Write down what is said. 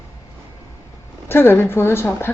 ถ้าเกิดเป็น Photoshop ถ้า